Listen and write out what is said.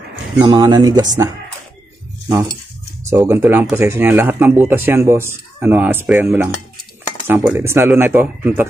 Na mga nanigas na, no? So ganito lang ang proseso niya. Lahat ng butas yan, boss, ano, sprayan mo lang. Example, mas lalo na ito, itong